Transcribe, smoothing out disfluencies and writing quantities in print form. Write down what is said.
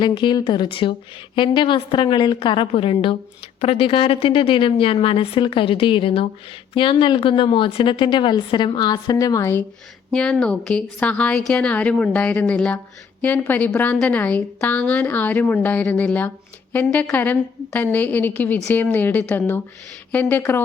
മേലങ്കിയിൽ തെറിച്ചു. എന്റെ വസ്ത്രങ്ങളിൽ കറ പുരണ്ടു. പ്രതികാരത്തിന്റെ ദിനം ഞാൻ മനസ്സിൽ കരുതിയിരുന്നു. ഞാൻ നൽകുന്ന മോചനത്തിന്റെ വത്സരം ആസന്നമായി. ഞാൻ നോക്കി, സഹായിക്കാൻ ആരുമുണ്ടായിരുന്നില്ല. ഞാൻ പരിഭ്രാന്തനായി, താങ്ങാൻ ആരുമുണ്ടായിരുന്നില്ല. എന്റെ കരം തന്നെ എനിക്ക് വിജയം നേടിത്തന്നു. എന്റെ.